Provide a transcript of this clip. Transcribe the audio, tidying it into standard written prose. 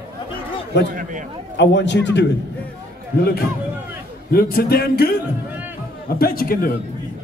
But I want you to do it. You look so damn good. I bet you can do it.